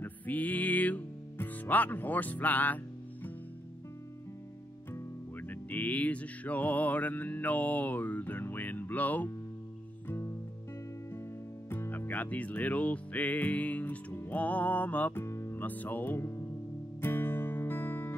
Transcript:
In the field, swatting horseflies, when the days are short and the northern wind blows, I've got these little things to warm up my soul.